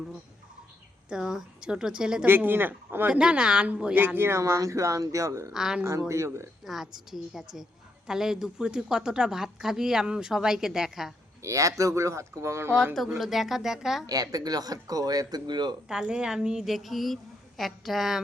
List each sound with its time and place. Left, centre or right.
1.1 s speech: centre
2.2 s speech: right
3.1 s speech: centre
3.9 s speech: right
5.5 s speech: centre
6.0 s speech: right
6.7 s speech: centre
11.4 s speech: right
12.8 s speech: centre
14.1 s speech: right
15.9 s speech: centre